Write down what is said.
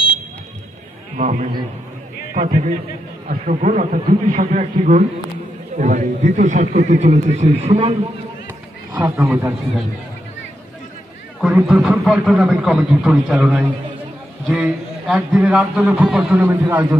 মাহমেদের পা থেকে আসলো গোল, অর্থাৎ দুটি শটে একটি গোল। এবারে দ্বিতীয় শট করতে চলেছে সেই সুমন, 7 নম্বর জার্সি দাঁড়িয়ে। করিমপুর ফুটবল টুর্নামেন্ট কমিটির পরিচালনায় যে একদিনের 8 দলীয় ফুটবল টুর্নামেন্টের আয়োজন।